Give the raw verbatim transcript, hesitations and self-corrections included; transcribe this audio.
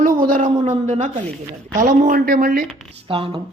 ఉదరమునందున కలిగినది. తలము అంటే మళ్ళీ స్థానం.